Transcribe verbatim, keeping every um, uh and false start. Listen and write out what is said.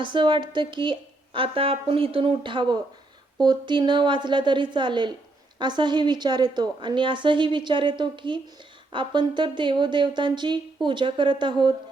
असं वाटतं की आता आपण इथून उठावं, पोथी न वाचला तरी चालेल, असाही विचार येतो. आणि असाही विचार येतो की आपण तर देवदेवतांची पूजा करत आहोत.